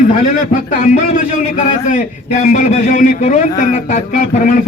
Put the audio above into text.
झालेलं, फक्त अंमलबजावणी करायचं आहे. ते अंमलबजावणी करून त्यांना तात्काळ प्रमाण.